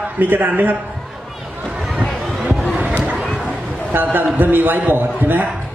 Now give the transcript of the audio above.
มีกระดานไหมครับ ถ้ามีไว้บอร์ดใช่ไหมฮะ